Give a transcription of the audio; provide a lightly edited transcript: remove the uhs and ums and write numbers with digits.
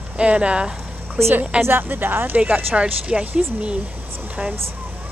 And clean. So is that the dad? They got charged. Yeah, he's mean sometimes.